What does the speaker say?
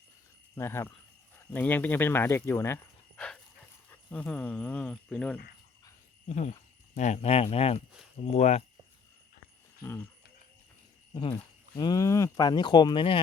นะครับ ยังเป็นหมาเด็กอยู่นะ อือหือปุยนุ่น อื้อหือน่าน่าน่าวัว อืม อืมฟันนี่คมเลยเนี่ย